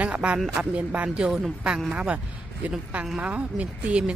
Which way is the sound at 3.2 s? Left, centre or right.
Right.